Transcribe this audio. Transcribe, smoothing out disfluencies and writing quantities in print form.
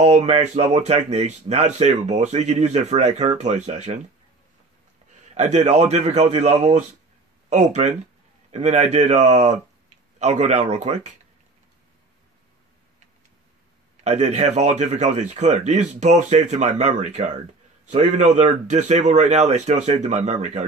All max level techniques, not saveable, so you can use it for that current play session. I did all difficulty levels open, and then I did, I'll go down real quick. I did have all difficulties clear. These both saved to my memory card. So even though they're disabled right now, they still saved to my memory card.